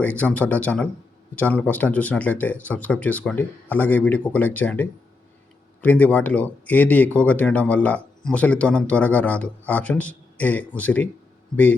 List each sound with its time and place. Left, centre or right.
0.0 s speech: centre